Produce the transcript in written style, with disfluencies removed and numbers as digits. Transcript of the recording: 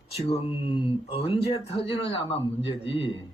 지금 언제 터지느냐만 문제지.